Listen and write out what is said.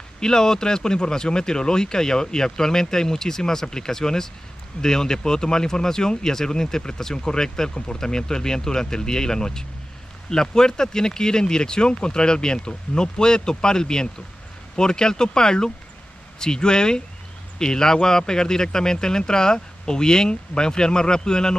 Y la otra es por información meteorológica y actualmente hay muchísimas aplicaciones de donde puedo tomar la información y hacer una interpretación correcta del comportamiento del viento durante el día y la noche. La puerta tiene que ir en dirección contraria al viento, no puede topar el viento, porque al toparlo, si llueve, el agua va a pegar directamente en la entrada o bien va a enfriar más rápido en la noche.